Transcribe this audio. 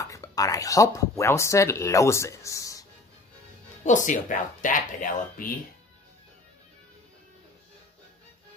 But I hope Wilson loses. We'll see about that, Penelope.